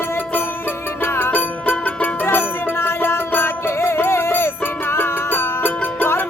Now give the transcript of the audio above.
চিনা, যে চিনায় আল্লাহকে চিনা।